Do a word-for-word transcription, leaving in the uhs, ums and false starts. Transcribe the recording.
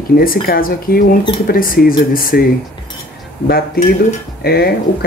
Nesse caso aqui, o único que precisa de ser batido é o